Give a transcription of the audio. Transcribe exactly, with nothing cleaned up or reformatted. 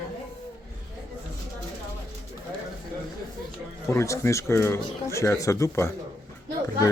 Поруч з книжкою "Чия це дупа"